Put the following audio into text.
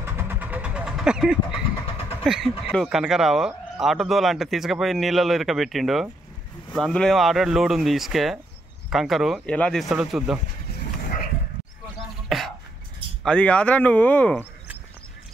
ఇప్పుడు కనకరావు ఆటో దోల అంటే తీసుకుపోయి నీళ్ళలో ఇరకబెట్టిండు. ఇప్పుడు అందులో ఏమో ఆర్డర్ లోడ్ ఉంది ఇసుకే కంకరు, ఎలా తీస్తాడో చూద్దాం. అది కాదురా నువ్వు.